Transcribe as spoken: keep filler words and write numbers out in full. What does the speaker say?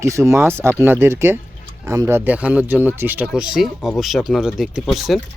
কিছু মাছ আপনাদেরকে আমরা দেখানোর জন্য চেষ্টা করছি, অবশ্যই আপনারা দেখতে পাচ্ছেন।